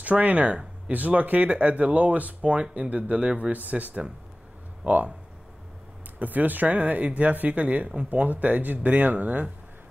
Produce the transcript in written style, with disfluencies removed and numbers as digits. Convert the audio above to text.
Strainer is located at the lowest point in the delivery system. Ó, o fuel strainer, né, ele já fica ali um ponto até de dreno, né?